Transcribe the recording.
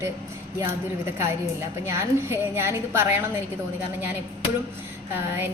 യാതൊരുവിധ കാര്യമില്ല. അപ്പം ഞാനിത് പറയണമെന്ന് എനിക്ക് തോന്നി. കാരണം ഞാൻ എപ്പോഴും.